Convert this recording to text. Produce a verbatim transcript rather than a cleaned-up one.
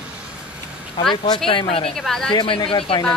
हाँ भाई first time आ रहा है, छह महीने के बाद, छह महीने के बाद फाइनली।